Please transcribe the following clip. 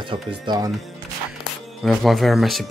Top is done. We have my very messy.